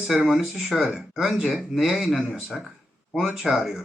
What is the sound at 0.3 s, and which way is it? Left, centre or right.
Speech, centre.